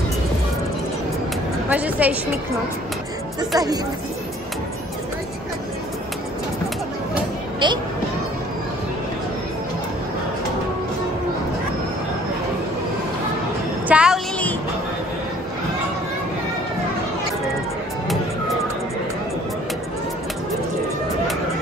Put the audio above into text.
Môže sa jej šmyknúť. To sa hýbe. Hej. Čau, Lili.